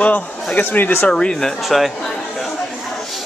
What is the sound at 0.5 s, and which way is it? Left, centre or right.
Speech, left.